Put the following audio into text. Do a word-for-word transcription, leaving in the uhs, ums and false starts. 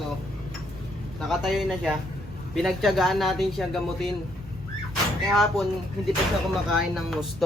Nakatayo na siya. Pinagtiyagaan natin siya gamutin. Kahapon, hindi pa siya kumakain ng gusto.